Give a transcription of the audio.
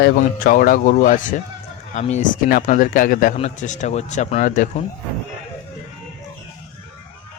এবং চওড়া গরু আছে। আমি স্ক্রিনে আপনাদেরকে আগে দেখানোর চেষ্টা করছি, আপনারা দেখুন।